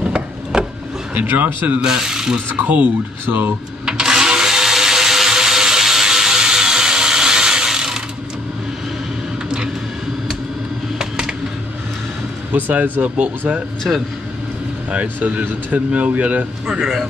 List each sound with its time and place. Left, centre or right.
0.5 s a sound: centre
1.1 s speech: right
1.8 s speech: centre
2.5 s speech: right
3.3 s speech: right
3.8 s a sound: centre
11.0 s a sound: centre
12.9 s speech: right
13.9 s speech: centre
15.1 s speech: right
15.9 s speech: right